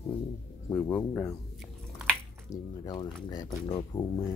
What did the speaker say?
14 đồng. Nhưng mà đâu là không đẹp bằng đôi Puma.